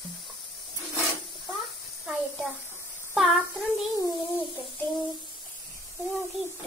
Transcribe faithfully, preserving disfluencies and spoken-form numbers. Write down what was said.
അപ്പൊ ആയിട്ടോ, പാത്രം ദേ ഇങ്ങനെ നിൽക്കട്ടെ. ഇത് നമുക്ക് ഇട്ട്.